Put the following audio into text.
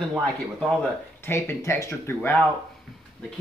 Like it with all the tape and texture throughout. The